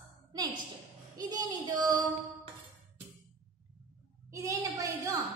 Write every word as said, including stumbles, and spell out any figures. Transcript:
Next ಇದೇನಿದು? ಇದೇನಪ್ಪ ಇದು?